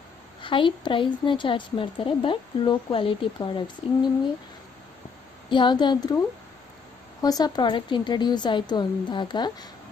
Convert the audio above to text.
High ಪ್ರೈಸ್ನ charge ಮಾಡ್ತಾರೆ, but low quality products. ಈಗ ನಿಮಗೆ ಯಾವುದಾದ್ರೂ ಹೊಸ ಪ್ರಾಡಕ್ಟ್ ಇಂಟ್ರಡ್ಯೂಸ್ ಆಯಿತು ಅಂದಾಗ.